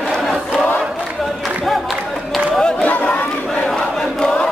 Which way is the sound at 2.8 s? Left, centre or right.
Left.